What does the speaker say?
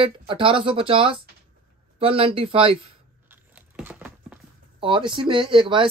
1850, 1295। और इसी में एक वाइस।